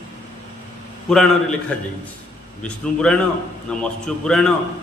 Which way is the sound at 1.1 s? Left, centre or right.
Centre.